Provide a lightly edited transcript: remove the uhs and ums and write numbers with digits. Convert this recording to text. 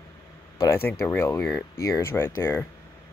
But I think the real year is right there.